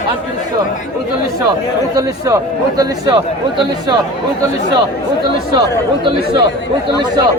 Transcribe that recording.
3800, 3900, 3900, 3900, 3900, 3900, 3900, 3900, 3900।